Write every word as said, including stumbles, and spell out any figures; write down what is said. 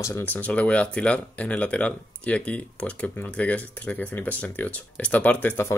El sensor de huella dactilar en el lateral y aquí pues que nos dice que es certificación I P sesenta y ocho. Esta parte está fabricada.